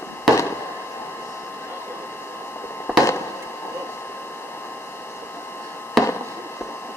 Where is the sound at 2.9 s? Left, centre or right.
Centre.